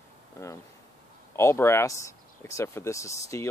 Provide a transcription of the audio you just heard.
All brass, except for this is steel.